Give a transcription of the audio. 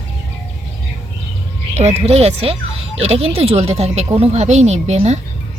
এবার ধরে গেছে, এটা কিন্তু জ্বলতে থাকবে, কোনোভাবেই নিভবে না।